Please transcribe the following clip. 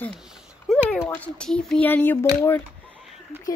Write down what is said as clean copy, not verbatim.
You there watching TV and you're bored. You can.